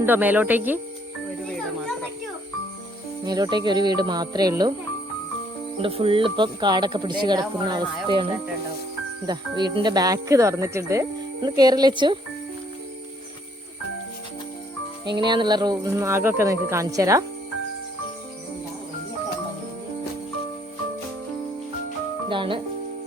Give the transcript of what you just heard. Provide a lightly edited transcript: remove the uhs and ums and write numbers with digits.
ഉണ്ടോ മേലോട്ടേക്ക്? ഒരു വീട് മാത്രം. മേലോട്ടേക്ക് ഒരു വീട് മാത്രമേ ഉള്ളൂ. ഇവിടെ ഫുള്ള് ഇപ്പം കാടൊക്കെ പിടിച്ച് കിടക്കുന്ന അവസ്ഥയാണ്. എന്താ വീടിന്റെ ബാക്ക് തുറന്നിട്ടുണ്ട്. ഒന്ന് കേറി ലച്ചു, എങ്ങനെയാന്നുള്ള റൂം ആകമൊക്കെ നിങ്ങൾക്ക് കാണിച്ചു തരാം. ഇതാണ്.